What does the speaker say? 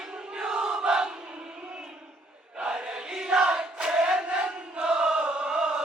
രൂപം കരളിലായി ചേർന്നെന്നോ.